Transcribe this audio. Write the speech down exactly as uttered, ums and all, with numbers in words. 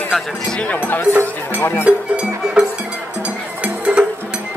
関しては賃料も払ってる時点で終わりなんだよ。